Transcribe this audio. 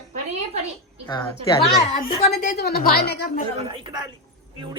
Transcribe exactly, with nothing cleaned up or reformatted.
परी परी. हा, ती आली बघा. बाय, दुकानात यायचं म्हणा, बाय नाही करणार. इकडे आली.